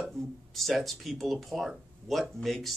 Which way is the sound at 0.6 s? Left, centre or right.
Centre.